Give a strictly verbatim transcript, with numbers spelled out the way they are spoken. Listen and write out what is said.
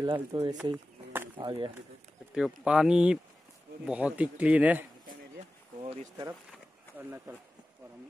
फिलहाल तो ऐसे ही आ गया। तो पानी बहुत ही क्लीन है। और इस तरफ अरुणाचल और हम।